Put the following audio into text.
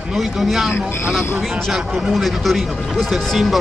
Noi doniamo alla provincia e al comune di Torino, perché questo è il simbolo.